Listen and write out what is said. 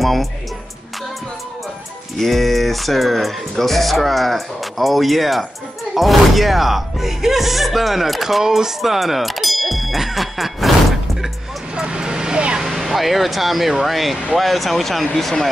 Mama. Yes, sir. Go subscribe. Oh, yeah. Oh, yeah. Stunner. Cold stunner. Yeah. Why every time it rain? Why every time we trying to do something?